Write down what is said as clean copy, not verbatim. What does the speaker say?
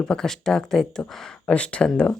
ಸ್ವಲ್ಪ ಕಷ್ಟ ಆಗ್ತಾಯಿತ್ತು ಅಷ್ಟೊಂದು.